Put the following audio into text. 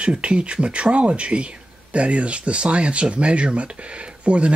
Who teach metrology, that is, the science of measurement, for the